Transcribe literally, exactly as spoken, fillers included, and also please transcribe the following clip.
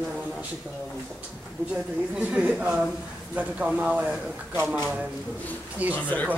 Naših um, budžeta izložbi, um, dakle kao male, kao male knjižice koje